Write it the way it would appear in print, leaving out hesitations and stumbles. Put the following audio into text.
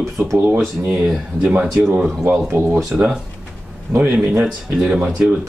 Ступицу полуоси, не демонтирую вал полуоси, да? Ну и менять или ремонтировать.